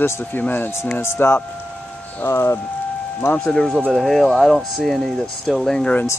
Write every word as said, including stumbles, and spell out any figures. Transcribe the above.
Just a few minutes and then it stopped. Uh, Mom said there was a little bit of hail. I don't see any that's still lingering.